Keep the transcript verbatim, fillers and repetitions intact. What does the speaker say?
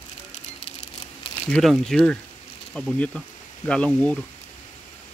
Jurandir, ó, bonito, ó. Galão ouro.